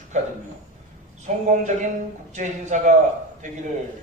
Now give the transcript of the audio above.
축하드리며 성공적인 국제행사가 되기를.